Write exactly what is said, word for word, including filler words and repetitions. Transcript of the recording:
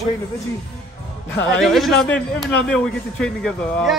Train with Izzy. Nah, every now and then, every now and then we get to train together. Um, Yeah.